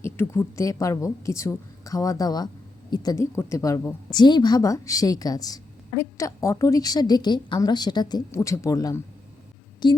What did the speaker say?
একটু ঘুরতে পারবো, কিছু খাওয়া দাওয়া ইত্যাদি করতে পারবো। যেই ভাবা সেই কাজ। আরেকটা অটোরিকশা ডেকে আমরা সেটাতে উঠে পড়লাম।